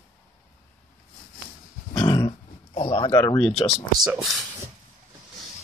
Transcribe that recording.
Hold on, I gotta readjust myself.